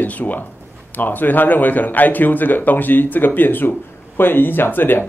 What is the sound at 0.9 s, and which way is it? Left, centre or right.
A man's voice, left.